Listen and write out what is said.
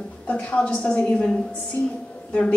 The cow just doesn't even see their